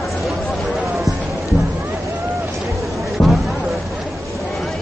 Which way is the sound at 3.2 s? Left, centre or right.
Left.